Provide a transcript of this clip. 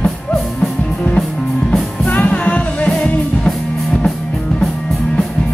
Valerie.